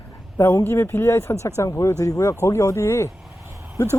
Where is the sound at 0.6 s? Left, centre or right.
Left.